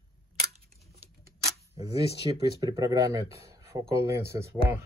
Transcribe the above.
This chip is pre-programmed. Focal length is